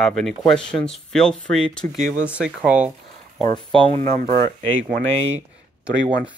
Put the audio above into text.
Have any questions, feel free to give us a call. Our phone number 818-314.